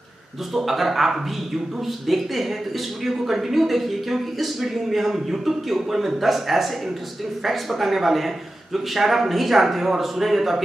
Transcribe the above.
दोस्तों, अगर आप भी YouTube देखते हैं तो इस वीडियो को कंटिन्यू देखिए, क्योंकि इस वीडियो में हम YouTube के ऊपर में 10 ऐसे इंटरेस्टिंग फैक्ट्स बताने वाले हैं जो कि शायद आप नहीं जानते हो और सुनेंगे तो आपके।